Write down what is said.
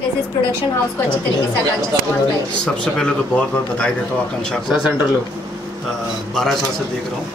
इस production house को अच्छी तरीके से आकांक्षा संभाल पाएगी। सबसे पहले तो बहुत बहुत बधाई देता हूँ आकांक्षा को। सर सेंटर लो। 12 साल से देख रहा हूँ।